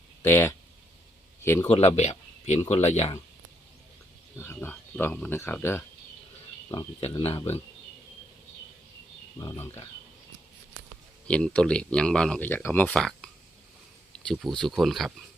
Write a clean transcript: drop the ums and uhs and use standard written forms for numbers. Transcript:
แต่เห็นคนละแบบ เห็นคนละอย่างนะครับเนาะ ลองเบิ่งนะครับเด้อ ลองพิจารณาเบิ่ง บ่าวหนองกะเห็นตัวเลขหยังบ่าวหนองก็อยากเอามาฝากสู่ผู้สู่คนครับ